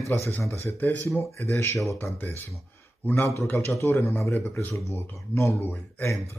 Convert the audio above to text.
Entra al 67esimo ed esce all'80esimo. Un altro calciatore non avrebbe preso il voto, non lui, entra.